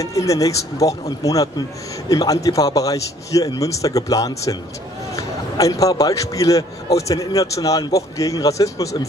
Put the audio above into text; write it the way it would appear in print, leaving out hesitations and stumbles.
In den nächsten Wochen und Monaten im Antifa-Bereich hier in Münster geplant sind. Ein paar Beispiele aus den internationalen Wochen gegen Rassismus im